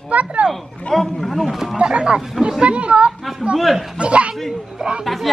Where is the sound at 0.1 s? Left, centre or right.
Right.